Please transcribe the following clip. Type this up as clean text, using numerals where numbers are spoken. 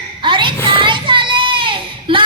अरे, काय झाले?